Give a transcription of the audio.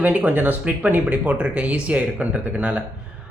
வேண்டி கொஞ்சம் நான் ஸ்ப்ளிட் பண்ணி இப்படி போட்டிருக்கேன், ஈஸியாக இருக்குன்றதுக்குனால.